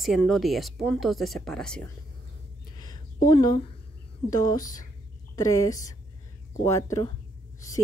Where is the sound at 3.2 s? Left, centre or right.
Centre.